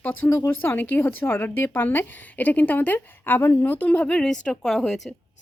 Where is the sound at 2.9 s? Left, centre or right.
Left.